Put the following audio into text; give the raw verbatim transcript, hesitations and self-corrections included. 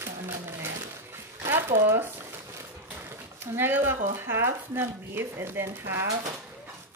Kung ano na yan. Tapos, ang nagawa ko, half na beef and then half.